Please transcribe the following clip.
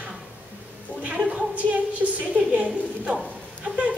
舞台的空间是随着人移动，它代。